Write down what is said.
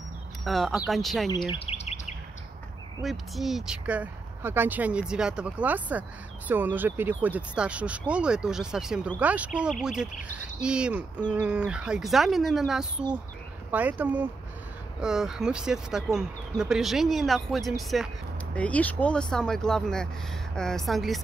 Окончание. Ой, птичка. Окончание 9 класса. Все, он уже переходит в старшую школу. Это уже совсем другая школа будет. И экзамены на носу. Поэтому мы все в таком напряжении находимся. И школа, самое главное, с английским.